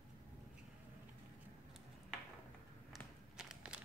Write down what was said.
(no speech)